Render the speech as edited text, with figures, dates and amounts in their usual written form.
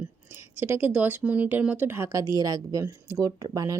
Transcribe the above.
সেটাকে 10 মিনিটের মতো ঢাকা দিয়ে রাখবে। গোট বানানো।